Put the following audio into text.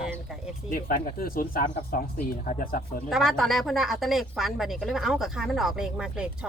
นกับ FC เลขฝันก็คือ03กับ24นะครับจะสับสน แต่ว่าตอนแรกเพิ่นว่าเอาแต่เลขฝันบัดนี้ก็เลยว่าเอ้ากับค่ามันออกเลขมากเลขชอบ